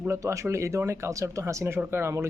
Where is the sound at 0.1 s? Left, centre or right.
Right.